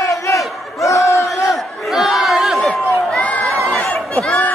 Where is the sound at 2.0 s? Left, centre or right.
Centre.